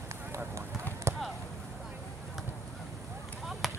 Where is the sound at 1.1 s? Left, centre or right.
Right.